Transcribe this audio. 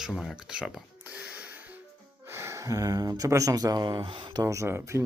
Trzyma jak trzeba. Przepraszam za to, że film